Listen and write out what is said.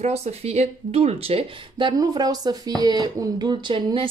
Vreau să fie dulce, dar nu vreau să fie un dulce.